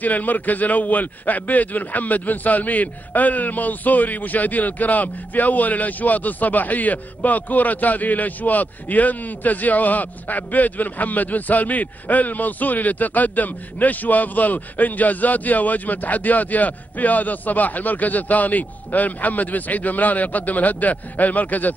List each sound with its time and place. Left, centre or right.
0.0 s a man's voice: left